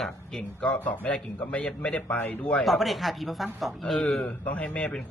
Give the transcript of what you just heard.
เก่งก็ตอบไม่ได้เก่งก็ไม่ได้ไปด้วย ตอบประเด็นค่ะพี่มาฟังตอบอี เออ ต้องให้แม่เป็น